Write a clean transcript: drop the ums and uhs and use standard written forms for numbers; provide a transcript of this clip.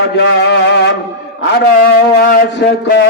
জন, আরো আছে।